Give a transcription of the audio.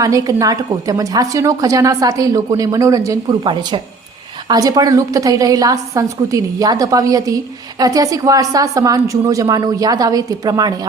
અનેક નાટકો તેમજ હાસ્યનો ખજાના સાથે લોકોને મનોરંજન પૂરું પાડે છે. આજે પણ લુપ્ત થઈ રહેલા સંસ્કૃતિની યાદ અપાવી હતી. ઐતિહાસિક વારસા સમાન જૂનો જમાનો યાદ આવે તે પ્રમાણે.